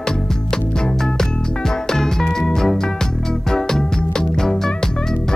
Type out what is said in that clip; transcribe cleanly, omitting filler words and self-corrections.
(no speech)